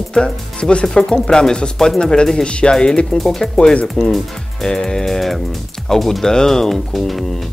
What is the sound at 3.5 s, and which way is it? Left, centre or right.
Speech, left.